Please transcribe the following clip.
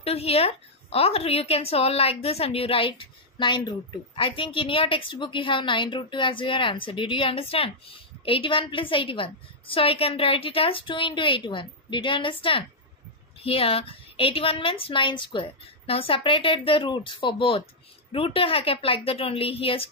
To here, or you can solve like this and you write 9 root 2. I think in your textbook you have 9 root 2 as your answer. Did you understand? 81 plus 81. So I can write it as 2 into 81. Did you understand? Here 81 means 9 square. Now separated the roots for both. Root 2 I kept like that only. Here.